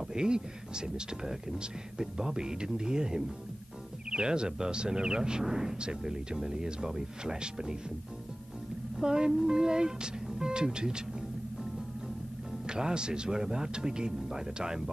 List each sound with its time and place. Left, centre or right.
0.1 s speech: centre
8.9 s music: centre
9.3 s speech: centre
12.6 s speech: centre